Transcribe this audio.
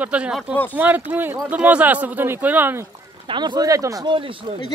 করতেছি না। তোমার তুমি তো মজা আছে বুঝনি, কইরো আমি আমার ছবি যাইতো না। Slowly, slowly.